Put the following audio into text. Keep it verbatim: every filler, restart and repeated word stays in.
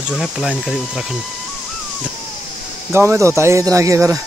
जो है पलायन करी उत्तराखंड। गांव में तो होता है इतना कि अगर।